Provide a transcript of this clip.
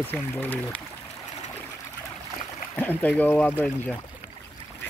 Symbolił tego łabędzia.